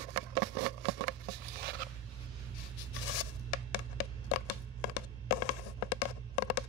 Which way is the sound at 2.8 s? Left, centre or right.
Left.